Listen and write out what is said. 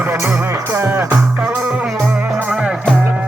இருக்க கவலை ஏன் உனக்கு?